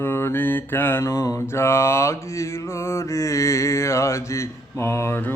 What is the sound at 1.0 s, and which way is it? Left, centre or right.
Mantra, left.